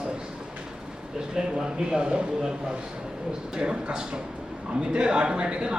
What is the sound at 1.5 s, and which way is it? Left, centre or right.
Speech, right.